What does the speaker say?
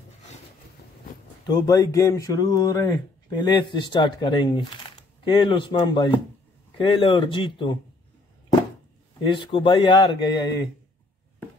तो भाई गेम शुरू हो रहे हैं, पहले से स्टार्ट करेंगे। खेल उस्मान भाई, खेल और जीतो। इसको भाई हार गया ये।